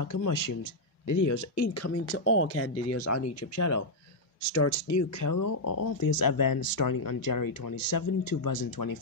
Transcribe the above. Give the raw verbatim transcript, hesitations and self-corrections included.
Mushrooms videos incoming to all cat videos on YouTube channel. Starts new Carol or Obvious event starting on January twenty-seventh, two thousand twenty.